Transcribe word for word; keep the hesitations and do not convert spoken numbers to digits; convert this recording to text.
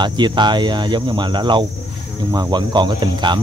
Chia tay giống như mà đã lâu nhưng mà vẫn còn cái tình cảm.